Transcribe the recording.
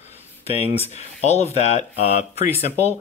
things. All of that, pretty simple.